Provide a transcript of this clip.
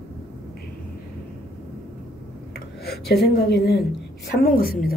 제 생각에는 3번 같습니다.